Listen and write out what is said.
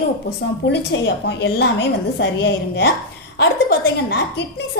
உப்புசம், புளிச்சையப்பம் எல்லாமே வந்து சரியாயிருங்க. அடுத்து பார்த்தீங்கன்னா கிட்னி.